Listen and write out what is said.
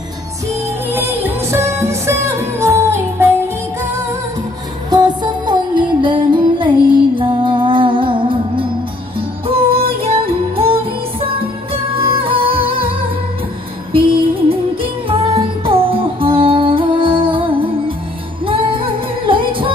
似影雙雙愛未間，個心滿意兩離難。故人會心間，便經萬步行，眼裏。